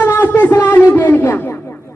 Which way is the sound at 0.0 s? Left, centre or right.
Left.